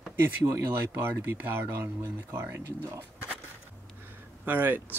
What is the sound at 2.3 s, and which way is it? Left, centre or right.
Speech, right.